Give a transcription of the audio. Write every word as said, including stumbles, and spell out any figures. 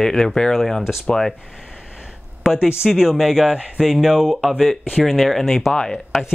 They're barely on display. But they see the Omega, they know of it here and there, and they buy it. I think.